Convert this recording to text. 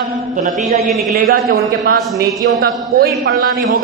तो नतीजा ये निकलेगा कि उनके पास नेकियों का कोई पल्ला नहीं होगा।